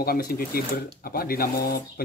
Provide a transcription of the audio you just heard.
Mesin cuci dinamo.